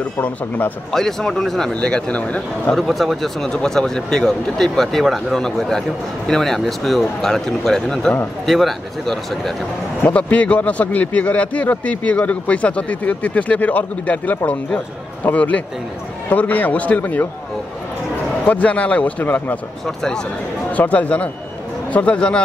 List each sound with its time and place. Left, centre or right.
0.9 s a man's voice: centre
2.7 s a man's voice: centre
10.0 s speech: left
18.4 s speech: left
20.7 s a man's voice: left